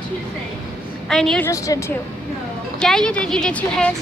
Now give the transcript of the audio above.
Two things. And you just did two. No. Yeah, you did. You did two hands.